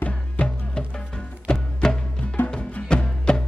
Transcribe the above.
(no speech)